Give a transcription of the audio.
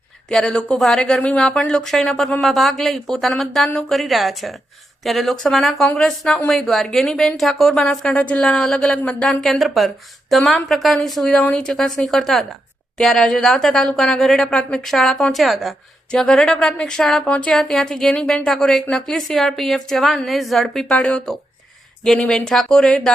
ત્યારે લોકો ભારે ગરમીમાં પણ લોકશાહીના પર્વમાં ભાગ લઈ પોતાના મતદાનનું કરી રહ્યા છે. ત્યારે લોકસભાના કોંગ્રેસના ઉમેદવાર ગેનીબેન ઠાકોર બનાસકાંઠા જિલ્લાના અલગ અલગ મતદાન કેન્દ્ર પર તમામ પ્રકારની સુવિધાઓની ચકાસણી કરતા હતા. ત્યારે આજે દાંતા તાલુકાના ગરેડા પ્રાથમિક શાળા પહોંચ્યા હતા. જ્યાં ગરેડા પ્રાથમિક શાળા પહોંચ્યા ત્યાંથી ગેનીબેન ઠાકોરે એક નકલી સીઆરપીએફ જવાનને ઝડપી પાડ્યો હતો. ગેનીબેન ઠાકોરે.